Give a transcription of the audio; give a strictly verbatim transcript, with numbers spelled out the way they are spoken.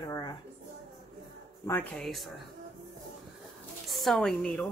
Or a, my case, a sewing needle.